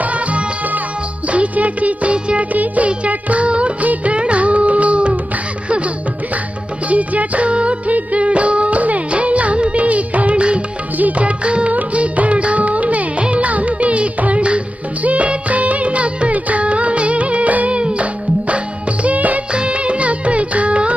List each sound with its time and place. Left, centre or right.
0.0 s music: right
6.9 s music: right
19.0 s music: right
19.5 s music: right